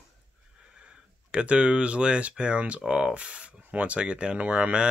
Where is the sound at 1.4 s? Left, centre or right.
Right.